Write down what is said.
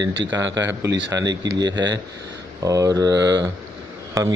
Identity कहाँ का है, पुलिस आने के लिए है। और हम।